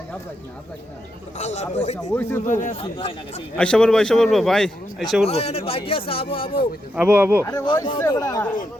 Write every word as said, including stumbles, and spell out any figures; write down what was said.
আইসা পড়বো, আইসা পড়বো ভাই, আইসা পড়বো। আবো আবো। আরে।